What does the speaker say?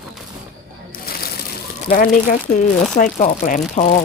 และอันนี้ก็คือไส้กรอกแหลมทอง